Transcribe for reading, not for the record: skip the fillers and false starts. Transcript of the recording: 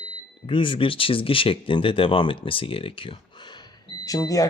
Düz bir çizgi şeklinde devam etmesi gerekiyor. Şimdi diğer